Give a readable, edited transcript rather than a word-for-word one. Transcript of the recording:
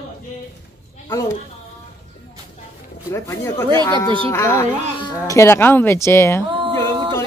Alo. Kia là có về chế.